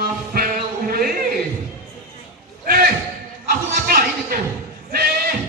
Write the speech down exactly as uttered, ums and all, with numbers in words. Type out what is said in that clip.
Fell away. Eh, aku ngapain itu? Eh.